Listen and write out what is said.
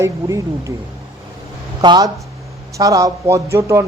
জলপাইগুড়ি রুটে। কাজ ছাড়া পর্যটন।